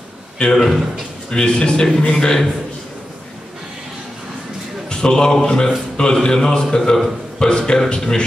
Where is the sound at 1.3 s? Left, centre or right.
Centre.